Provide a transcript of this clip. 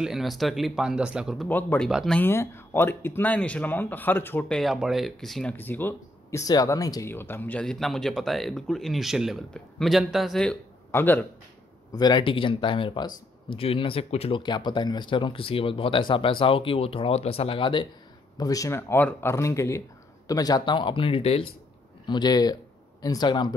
Investor के लिए 5-10 लाख रुपए बहुत बड़ी बात नहीं है और इतना इनिशियल अमाउंट हर छोटे या बड़े किसी ना किसी को इससे ज़्यादा नहीं चाहिए होता है। मुझे जितना मुझे पता है बिल्कुल इनिशियल लेवल पे। मैं जनता से, अगर वैरायटी की जनता है मेरे पास, जो इनमें से कुछ लोग क्या पता इन्वेस्टर हों, किसी के पास बहुत ऐसा पैसा हो कि वो थोड़ा बहुत पैसा लगा दे भविष्य में और अर्निंग के लिए, तो मैं चाहता हूँ अपनी डिटेल्स मुझे इंस्टाग्राम पे।